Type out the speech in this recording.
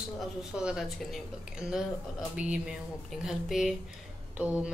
आप स्वागत है आज के नए ब्लॉग के अंदर। और अभी मैं हूँ अपने घर पे। तो।